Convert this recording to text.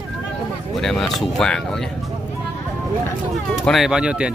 Một em sủ vàng các bác nhé. Con này bao nhiêu tiền?